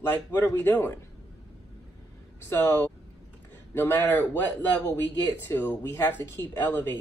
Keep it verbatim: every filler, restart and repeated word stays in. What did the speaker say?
Like, what are we doing? So no matter what level we get to, we have to keep elevating.